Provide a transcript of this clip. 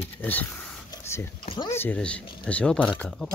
اجي سير سير اجي اجي وبركة.